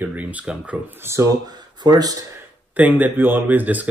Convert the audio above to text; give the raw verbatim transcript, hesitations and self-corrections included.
Your dreams come true. So first thing that we always discuss.